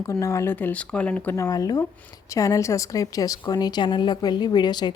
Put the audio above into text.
అనుకున్న వాళ్ళు, తెలుసుకోవాలనుకున్న వాళ్ళు ఛానల్ సబ్స్క్రైబ్ చేసుకొని ఛానల్లోకి వెళ్ళి వీడియోస్ అయితే.